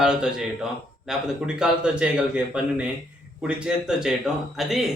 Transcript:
కాలుతో చేయటం, లేకపోతే కుడి కాలుతో చేయగలిగే పనిని కుడి చేతితో చేయటం, అది.